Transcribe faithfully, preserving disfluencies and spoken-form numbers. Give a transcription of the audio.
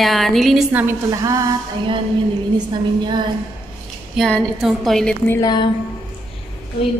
Ayan, nilinis namin to lahat. Ayan, yan, nilinis namin yan. Yan, itong toilet nila. Toilet.